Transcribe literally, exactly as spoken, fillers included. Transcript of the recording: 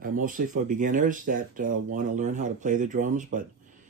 Uh, mostly for beginners that uh, want to learn how to play the drums, but